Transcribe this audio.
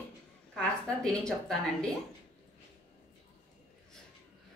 కాస్త తిని చెప్తానండి.